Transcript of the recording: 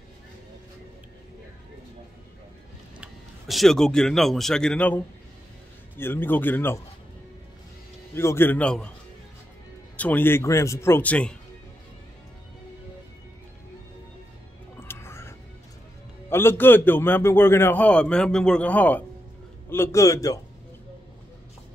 I should go get another one. Should I get another one? Yeah, let me go get another one. Let me go get another one. 28 grams of protein. I look good though, man. I've been working out hard, man. I've been working hard. I look good though.